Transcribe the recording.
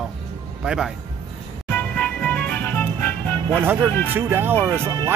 Bye-bye. $102.